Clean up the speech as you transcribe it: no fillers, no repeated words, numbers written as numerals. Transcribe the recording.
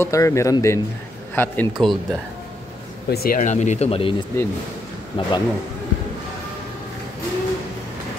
Water, meron din. Hot and cold. So, CR namin dito, malinis din. Mabango.